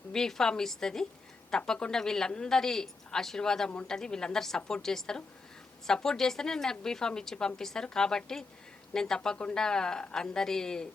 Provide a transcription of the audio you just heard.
B Pharm ఇస్తుంది. తప్పకుండా వీళ్ళందరి ఆశీర్వాదం ఉంటుంది, వీళ్ళందరూ సపోర్ట్ చేస్తారు. సపోర్ట్ చేస్తేనే నాకు బీఫామ్ ఇచ్చి పంపిస్తారు. కాబట్టి నేను తప్పకుండా అందరి.